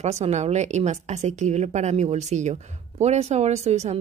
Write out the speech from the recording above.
Razonable y más asequible para mi bolsillo. Por eso ahora estoy usando